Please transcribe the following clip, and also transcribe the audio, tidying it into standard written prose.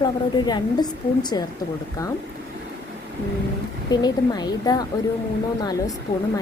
ഒരു 2 സ്പൂൺ ചേർത്ത് കൊടുക്കാം. പിന്നെ ഇത് മൈദ ഒരു 3-4 സ്പൂണ്.